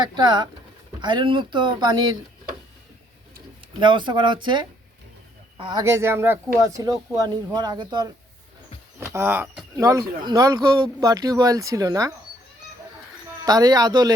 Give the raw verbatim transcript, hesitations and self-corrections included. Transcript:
একটা আয়রনমুক্ত পানির ব্যবস্থা করা হচ্ছে। আগে যে আমরা কুয়া ছিল, কুয়া নির্ভর, আগে তো আর আহ, নল নলকূপ বা টিউবওয়েল ছিল না, তারই আদলে।